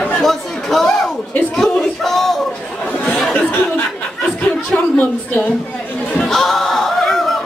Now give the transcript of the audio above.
What's it called? It's called Trump Monster. Oh!